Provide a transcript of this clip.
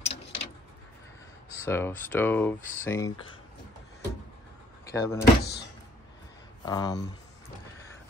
So stove, sink, cabinets.